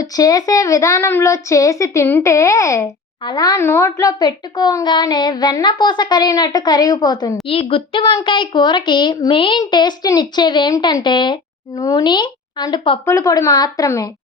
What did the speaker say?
చేసే విధానంలో చేసి తింటే అలా నోట్లో పెట్టుకోగానే వెన్నపూస కరిగినట్టు కరిగిపోతుంది. ఈ గుత్తి వంకాయ కూరకి మెయిన్ టేస్ట్నిచ్చేవి ఏమిటంటే నూనె అండ్ పప్పుల పొడి మాత్రమే.